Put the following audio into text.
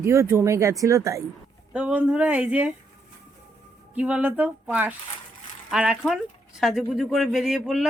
Video জমে গেছিলো তাই। তো বন্ধুরা এই যে কি বলতো পাশ, আর এখন সাজুগুজু করে বেরিয়ে পড়লাম।